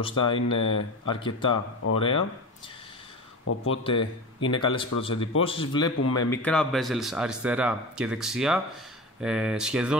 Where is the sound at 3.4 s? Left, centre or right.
Left.